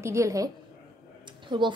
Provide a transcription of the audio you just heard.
Material है और वो।